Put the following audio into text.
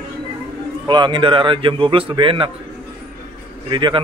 Kalau angin dari arah jam 12 lebih enak. Jadi dia akan